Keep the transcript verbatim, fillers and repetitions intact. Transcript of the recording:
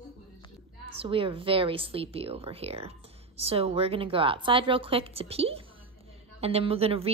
So we are very sleepy over here. So we're gonna go outside real quick to pee, and then we're gonna read.